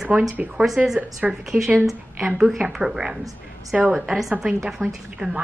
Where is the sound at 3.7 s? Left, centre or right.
Right; by 5.3 s centre.